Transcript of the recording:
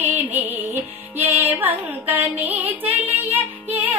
ఏ వంకని చెలియ ఏ.